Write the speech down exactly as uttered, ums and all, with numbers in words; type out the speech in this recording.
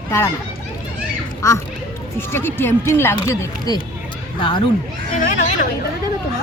দাঁড়ান, আহ, ফিশটা কি টেম্পটিং লাগছে দেখতে, দারুণ।